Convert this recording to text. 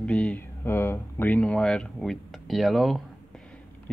Be a green wire with yellow.